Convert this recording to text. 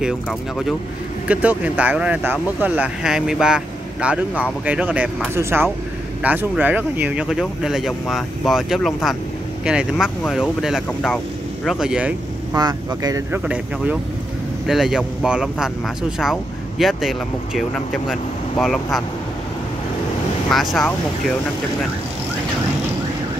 Triệu cộng nha cô chú. Kích thước hiện tại của nó đang tạo mức là 23, đã đứng ngọn và cây rất là đẹp. Mã số 6 đã xuống rễ rất là nhiều nha cô chú. Đây là dòng bò chớp Long Thành. Cây này thì mắt ngoài đủ và đây là cộng đầu rất là dễ hoa và cây rất là đẹp nha cô chú. Đây là dòng bò Long Thành mã số 6, giá tiền là 1.500.000. Bò Long Thành mã 6 1.500.000.